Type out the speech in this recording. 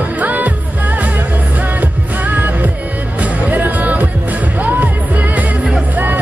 Monster that's under my bed. Get along with the voices.